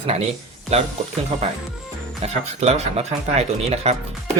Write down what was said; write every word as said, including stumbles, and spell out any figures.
ษณะนี้แล้วกดเครื่องเข้าไป นะครับแล้วขันน็อตข้างใต้ตัวนี้นะครับเพื่อ